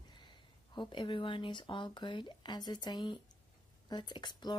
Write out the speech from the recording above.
Hope everyone is all good. आज चाहिँ let's explore.